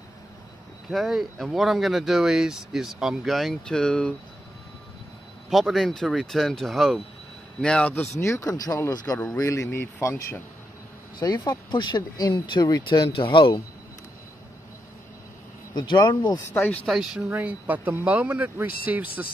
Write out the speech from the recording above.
Okay, and what I'm going to do is I'm going to pop it into return to home. Now this new controller's got a really neat function. So if I push it into return to home, the drone will stay stationary, but the moment it receives the